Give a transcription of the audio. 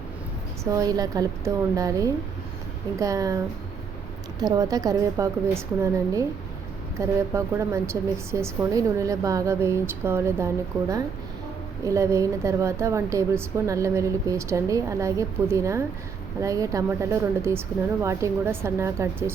So ఇలా కలుపుతూ ఉండాలి. ఇంకా తర్వాత కరివేపాకు వేసుకున్నానండి. కరివేపాకు కూడా మంచిగా మిక్స్ చేసుకొని నూనెలో బాగా వేయించుకోవాలి దాన్ని కూడా. ఇలా వేగిన తర్వాత 1 టేబుల్ స్పూన్ అల్లం వెల్లుల్లి పేస్ట్ అండి. అలాగే పుదీనా, అలాగే టమాటాలు 2 తీసుకున్నాను. వాటిని కూడా సన్నగా కట్ చేసి.